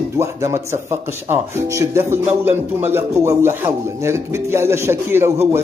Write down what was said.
واحدة ما تصفقش. شدة في المولى انتوما لا قوة ولا حول. أنا ركبت على شاكيرة وهو.